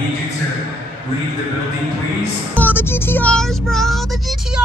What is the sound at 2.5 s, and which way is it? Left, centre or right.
Child singing, centre.